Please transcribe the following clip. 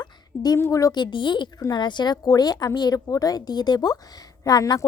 ডিমগুলোকে দিয়ে একটু নাড়াচাড়া করে আমি এর উপরে দিয়ে দেবো রান্না।